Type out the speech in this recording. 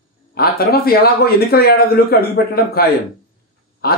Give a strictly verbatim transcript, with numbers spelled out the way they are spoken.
ఆ తర్వాత ఎలాగో ఎన్నికల ఏడాదిలోకి అడుగుపెట్టడం ఖాయం. ఆ